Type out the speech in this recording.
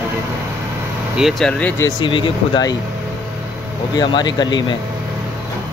ये चल रही है जेसीबी की खुदाई, वो भी हमारी गली में।